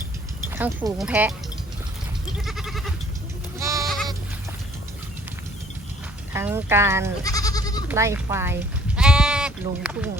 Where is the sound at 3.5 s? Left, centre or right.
Centre.